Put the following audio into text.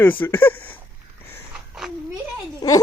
News.